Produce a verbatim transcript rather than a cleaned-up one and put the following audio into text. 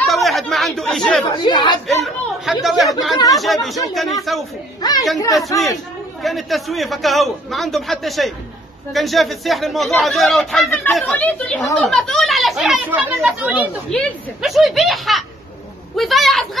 حتى واحد ما عنده اجابه، حتى واحد ما عنده اجابه. يجوا كان يسوفوا، كان تسويف، كان التسويف هكا هو، ما عندهم حتى شيء. كان جا في الساحل الموضوع هذا راهو تحل في دقيقة. مسؤوليته اللي يحطوه مسؤول على شيء يتحمل مسؤوليته، يلزم مش يبيعها ويضيع.